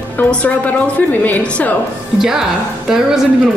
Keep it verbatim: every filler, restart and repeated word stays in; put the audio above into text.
I almost throw up at all the food we made, so. Yeah, there wasn't even a